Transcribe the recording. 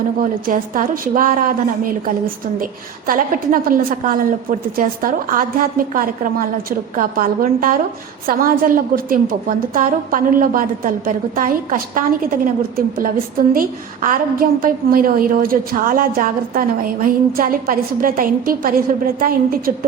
కొనుగోలు చేస్తారు. శివారాధన మేలు కలిగిస్తుంది. తలపెట్టిన పనులు సకాలంలో పూర్తి చేస్తారు. ఆధ్యాత్మిక కార్యక్రమాల్లో చురుగ్గా పాల్గొంటారు. సమాజంలో గుర్తింపు పొందుతారు. పనుల్లో బాధ్యతలు పెరుగుతాయి. కష్టానికి తగిన గుర్తింపు లభిస్తుంది. ఆరోగ్యంపై మీరు ఈరోజు చాలా జాగ్రత్త వహించాలి. పరిశుభ్రత, ఇంటి పరిశుభ్రత, ఇంటి చుట్టూ.